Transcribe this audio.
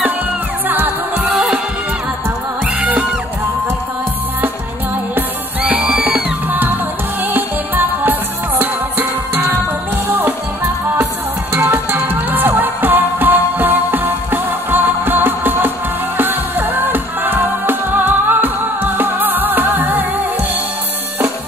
สาธุเด้อพญาเต่างอยลูกจะร้องค่อยๆน้ำตาย้อยไหลตกมาเมื่อนี้ได้มาขอโชคมาเมื่อนี้ลูกได้มาขอโชคขอเต่างอยช่วยปกปกปกปกปกปกปกให้อายขึ้นเต่างอย